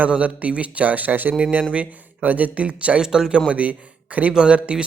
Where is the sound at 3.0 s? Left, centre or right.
Centre.